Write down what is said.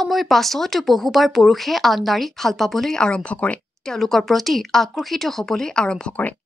সময়ৰ পাছত বহুবাৰ পুৰুষে আন নাৰীক ভাল পাবলৈ আৰম্ভ কৰে, তেওঁলোকৰ প্ৰতি আকৰ্ষিত হ'বলৈ আৰম্ভ কৰে।